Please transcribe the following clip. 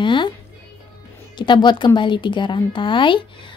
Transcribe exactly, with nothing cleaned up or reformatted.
Kita buat kembali tiga rantai.